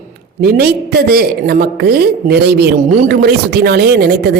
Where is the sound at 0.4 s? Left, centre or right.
Right.